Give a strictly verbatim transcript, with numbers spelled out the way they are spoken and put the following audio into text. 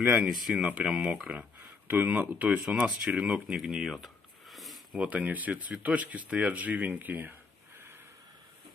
Не сильно прям мокрая. То, то есть у нас черенок не гниет. Вот они все цветочки стоят живенькие.